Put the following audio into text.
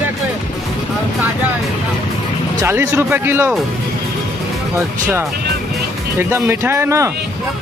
40 रुपए किलो। अच्छा, एकदम मीठा है ना?